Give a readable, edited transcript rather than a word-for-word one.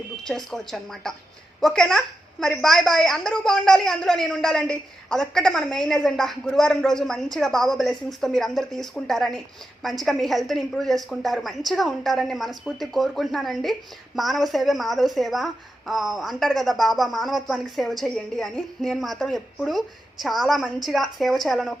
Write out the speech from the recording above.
Book చేసుకోవచ్చు అనమాట. ఓకేనా? మరి బాయ్ బాయ్. అందరూ బాగుండాలి, అందులో నేను ఉండాలండి. అదొక్కటే మన మెయిన్ ఎజెండా. గురువారం రోజు మంచిగా బాబా బ్లెస్సింగ్స్తో మీరు అందరూ తీసుకుంటారని, మంచిగా మీ హెల్త్ని ఇంప్రూవ్ చేసుకుంటారు, మంచిగా ఉంటారని మనస్ఫూర్తి కోరుకుంటున్నానండి. మానవ సేవే మాధవ సేవ అంటారు కదా బాబా, మానవత్వానికి సేవ చేయండి అని. నేను మాత్రం ఎప్పుడూ చాలా మంచిగా సేవ చేయాలని.